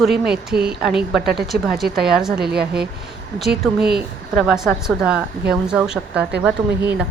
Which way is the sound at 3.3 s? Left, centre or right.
Centre.